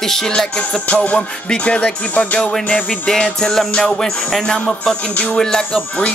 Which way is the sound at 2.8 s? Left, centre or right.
Centre.